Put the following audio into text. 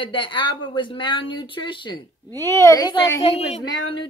That Albert was malnutrition. Yeah, they said he was malnutrition.